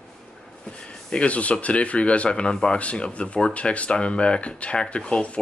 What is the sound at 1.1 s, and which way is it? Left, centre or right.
Speech, left.